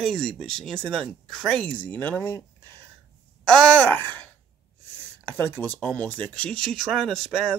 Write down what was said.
Crazy, but she ain't say nothing crazy. You know what I mean? Ah, I feel like it was almost there. She trying to spaz.